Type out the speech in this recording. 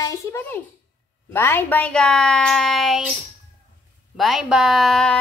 Say bye-bye. Bye-bye, guys. Bye-bye.